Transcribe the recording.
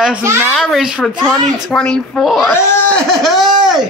Best marriage for 2024. Hey!